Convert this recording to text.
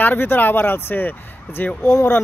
তার ভিতরে আবার আছে যে ওমরা।